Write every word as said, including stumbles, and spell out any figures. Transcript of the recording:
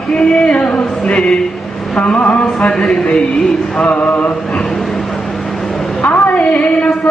उसले तमासा गर्दैछ। आएन।